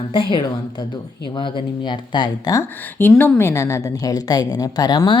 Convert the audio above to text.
ಅಂತ ಹೇಳುವಂಥದ್ದು. ಇವಾಗ ನಿಮಗೆ ಅರ್ಥ ಆಯಿತಾ? ಇನ್ನೊಮ್ಮೆ ನಾನು ಅದನ್ನು ಹೇಳ್ತಾ ಇದ್ದೇನೆ. ಪರಮ.